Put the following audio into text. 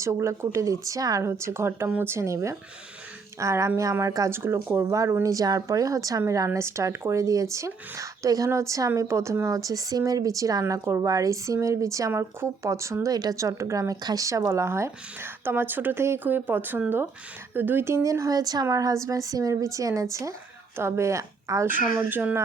ওগুলো কুটে দিচ্ছে আর হচ্ছে ঘরটা মুছে নেবে, আর আমি আমার কাজগুলো করব। আর উনি যাওয়ার পরে হচ্ছে আমি রান্না স্টার্ট করে দিয়েছি। তো এখানে হচ্ছে আমি প্রথমে হচ্ছে সিমের বিচি রান্না করব। আর এই সিমের বিচি আমার খুব পছন্দ, এটা চট্টগ্রামে খাইসা বলা হয়। তো আমার ছোটো থেকেই খুবই পছন্দ। তো 2-3 দিন হয়েছে আমার হাজব্যান্ড সিমের বিচি এনেছে, তবে আলসামোর জন্য।